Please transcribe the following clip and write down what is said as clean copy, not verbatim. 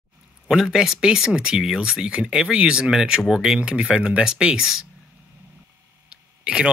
One of the best basing materials that you can ever use in miniature wargame can be found on this base. It can